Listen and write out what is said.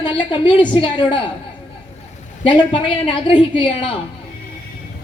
നല്ല കമ്മ്യൂണിസ്റ്റുകാരോട് ഞങ്ങൾ പറയാൻ ആഗ്രഹിക്കുകയാണ്.